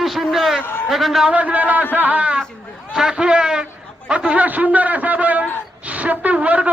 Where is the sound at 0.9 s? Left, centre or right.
Centre.